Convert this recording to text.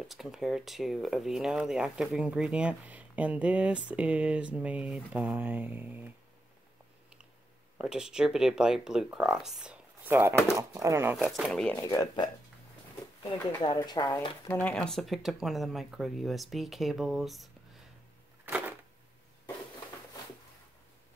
It's compared to Aveeno, the active ingredient, and this is made by, or distributed by Blue Cross. So I don't know. I don't know if that's going to be any good, but I'm going to give that a try. Then I also picked up one of the micro USB cables.